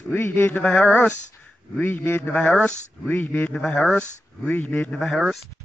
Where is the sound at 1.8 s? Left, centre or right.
Left.